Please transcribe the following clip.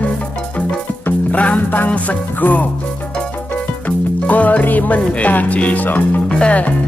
Rantang sego. Kori mentah. Iso.